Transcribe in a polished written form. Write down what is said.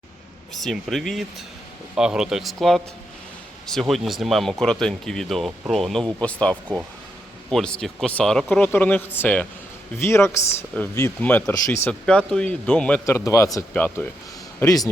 Всім привіт! Агротехсклад. Сьогодні знімаємо коротеньке відео про нову поставку польських косарок роторних. Це Wirax від 1,65 м до 1,25 м. Різні.